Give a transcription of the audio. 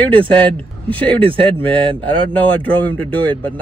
Shaved his head. He shaved his head, man. I don't know what drove him to do it, but